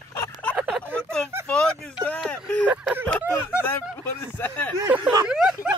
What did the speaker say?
What the fuck is that? What is that? What is that?